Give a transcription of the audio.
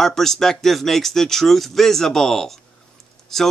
Our perspective makes the truth visible. So